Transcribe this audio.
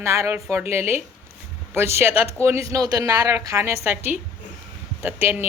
नारळ फोडलेले, पण शेतात कोणीच नव्हतं नारळ खाण्यासाठी, तर त्यांनी.